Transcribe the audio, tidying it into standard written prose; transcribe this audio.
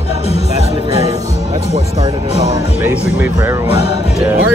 Fast and the Furious. That's what started it all. Basically for everyone. Yeah.